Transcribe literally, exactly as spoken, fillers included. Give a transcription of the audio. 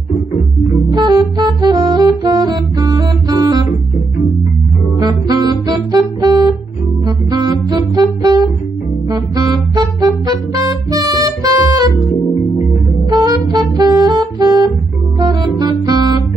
(no speech)